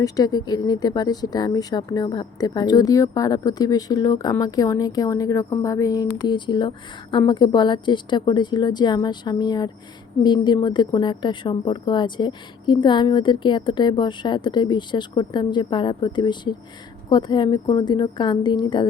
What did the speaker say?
মানুষটাকে কেড়ে নিতে পারে সেটা আমি স্বপ্নেও ভাবতে পারি। যদিও পাড়া প্রতিবেশী লোক আমাকে অনেকে অনেক রকমভাবে হিন্ট দিয়েছিল, আমাকে বলার চেষ্টা করেছিল যে আমার স্বামী আর বিন্দির মধ্যে কোনো একটা সম্পর্ক আছে, কিন্তু আমি ওদেরকে এতটাই ভরসা, এতটাই বিশ্বাস করতাম যে পাড়া প্রতিবেশীর কথায় আমি কোনোদিনও কান দিইনি। তাদের।